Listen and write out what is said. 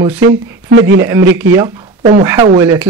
مسن في مدينة أمريكية ومحاولة.